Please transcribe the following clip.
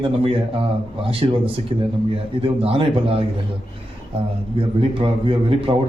ನಮಗೆ ಆಶೀರ್ವಾದ ಸಿಕ್ಕಿದೆ. ನಮಗೆ ಇದೇ ಒಂದು ಆನೆ ಬಲ ಆಗಿದೆ. We are very proud.